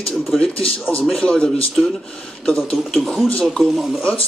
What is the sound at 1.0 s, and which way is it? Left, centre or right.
Speech, centre.